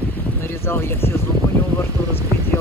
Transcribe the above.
Нарезал я все зубы у него во рту, разглядел.